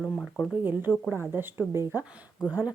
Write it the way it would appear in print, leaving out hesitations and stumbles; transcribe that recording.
ಮಾಡಿಕೊಂಡ್ರು ಎಲ್ಲರೂ ಕೂಡ ಆದಷ್ಟು ಬೇಗ ಗೃಹಲಕ್ಷ್ಮಿ.